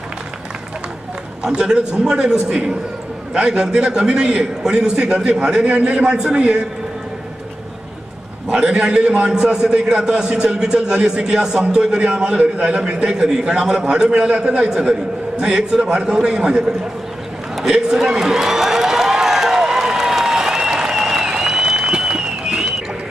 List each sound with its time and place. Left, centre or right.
1.4 s a man's voice: centre
3.3 s a man's voice: centre
8.5 s a man's voice: centre
17.7 s a sound: centre